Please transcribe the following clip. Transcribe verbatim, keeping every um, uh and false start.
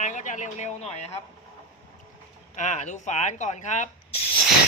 ก็จะเร็วๆหน่อยนะครับ อ่าดูฝาก่อนครับ